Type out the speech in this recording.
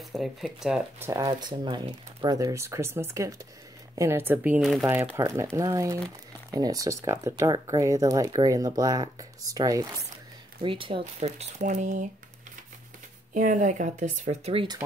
That I picked up to add to my brother's Christmas gift, and it's a beanie by Apartment 9, and it's just got the dark gray, the light gray, and the black stripes. Retailed for $20, and I got this for $3.20.